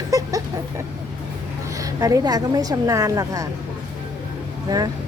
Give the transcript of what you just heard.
ปาริดาก็ไม่ชำนาญหรอกค่ะ นะ